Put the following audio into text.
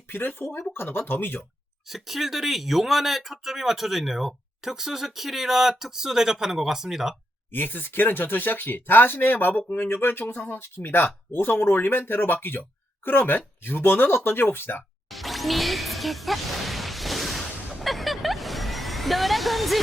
HP를 소회복하는 건 덤이죠. 스킬들이 용안에 초점이 맞춰져 있네요. 특수 스킬이라 특수 대접하는 것 같습니다. EX 스킬은 전투 시작 시 자신의 마법 공격력을 중상승시킵니다. 5성으로 올리면 대로 바뀌죠. 그러면 유버는 어떤지 봅시다. 見つけた。ドラゴンズ。